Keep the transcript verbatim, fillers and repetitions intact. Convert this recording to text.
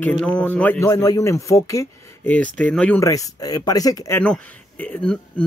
Que no, no hay, no, no hay un enfoque, este, no hay un res, eh, parece que, eh, no, eh,